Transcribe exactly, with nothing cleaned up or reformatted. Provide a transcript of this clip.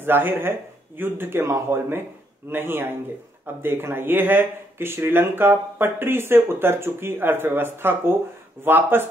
जाहिर है युद्ध के माहौल में नहीं आएंगे। अब देखना यह है कि श्रीलंका पटरी से उतर चुकी अर्थव्यवस्था को वापस।